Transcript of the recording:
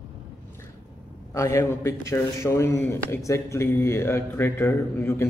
I have a picture showing exactly a crater. You can